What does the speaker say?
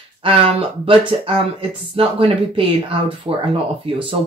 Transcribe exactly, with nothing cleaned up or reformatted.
Um, but um, it's not going to be paying out for a lot of you. So.